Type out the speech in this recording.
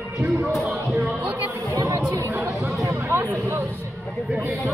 Two robots here. Look at the camera too. You can look at the camera. Awesome. Oh, shit.